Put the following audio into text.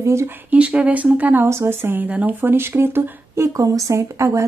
Vídeo e inscrever-se no canal se você ainda não for inscrito e, como sempre, aguardo.